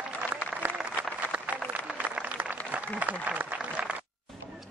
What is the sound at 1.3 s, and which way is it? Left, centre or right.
Applause, right.